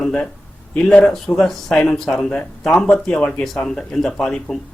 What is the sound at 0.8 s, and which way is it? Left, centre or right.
Speech, centre.